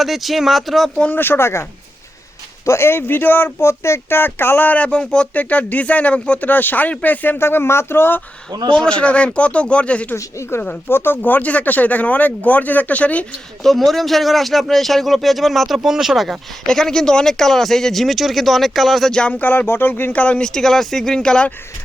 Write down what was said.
দিচ্ছি মাত্র 1500 টাকা। তো এই ভিডিওর প্রত্যেকটা কালার এবং প্রত্যেকটা ডিজাইন এবং প্রত্যেকটা শাড়ির প্রাইস সেম থাকবে মাত্র 1500 টাকা। দেখেন কত গর্জেস, একটু ই করে দেন, কত গর্জেস একটা শাড়ি দেখেন, অনেক গর্জেস একটা শাড়ি। তো মরিয়ম শাড়ি ঘরে আসলে আপনার এই শাড়িগুলো পেয়ে যাবেন মাত্র 1500 টাকা। এখানে কিন্তু অনেক কালার আছে, এই যে জিমিচুর কিন্তু অনেক কালার আছে, জাম colour, bottle green colour, মিষ্টি colour, sea green colour.